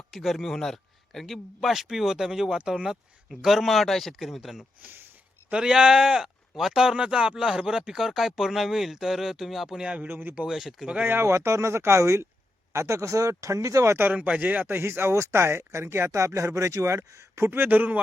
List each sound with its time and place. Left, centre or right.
0.1 s speech: centre
10.0 s speech: right
10.3 s speech: centre
11.0 s speech: right
14.1 s speech: right
15.1 s speech: right
17.5 s speech: right